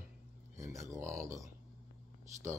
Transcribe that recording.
And there go all the stuff.